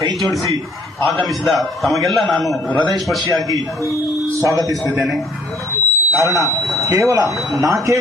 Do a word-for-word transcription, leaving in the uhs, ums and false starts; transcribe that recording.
ಕೈ ಜೋಡಿಸಿ ಆಗಮಿಸಿದ ತಮಗೆಲ್ಲ ನಾನು ಹೃದಯಸ್ಪರ್ಶಿಯಾಗಿ ಸ್ವಾಗತಿಸುತ್ತಿದ್ದೇನೆ. ಕಾರಣ, ಕೇವಲ ನಾಲ್ಕೇ.